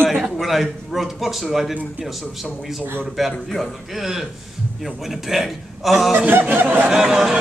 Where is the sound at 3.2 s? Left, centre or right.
Centre.